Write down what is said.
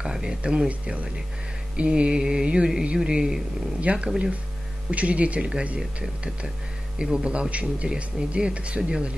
Это мы сделали. И Юрий Яковлев, учредитель газеты, вот это его была очень интересная идея, это все делали.